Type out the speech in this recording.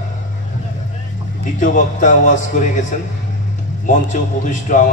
দ্বিতীয় বক্তা ওয়াজ করে গেছেন। মঞ্চে উপবিষ্ট।